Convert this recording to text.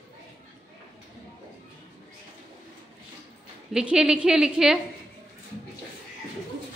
लिखिए लिखिए लिखिए।